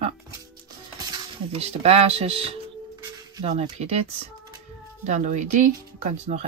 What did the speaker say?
Oh, dit is de basis. Dan heb je dit. Dan doe je die. Je kunt het nog